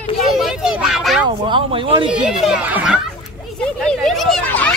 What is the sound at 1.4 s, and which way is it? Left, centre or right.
Speech, centre.